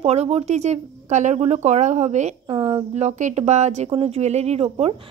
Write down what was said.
পরবর্তী যে কালারগুলো করা হবে লকেট বা যে কোনো জুয়েলারির ওপর,